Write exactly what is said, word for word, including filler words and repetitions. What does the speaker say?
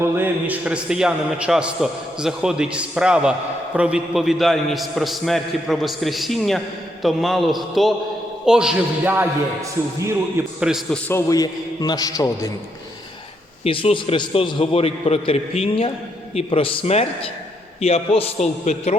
Коли між християнами часто заходить справа про відповідальність, про смерть і про воскресіння, то мало хто оживляє цю віру і пристосовує на щодень. Ісус Христос говорить про терпіння і про смерть, і апостол Петро.